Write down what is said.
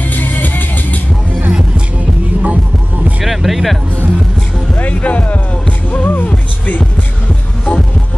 Jdem breakdance. Breakdance.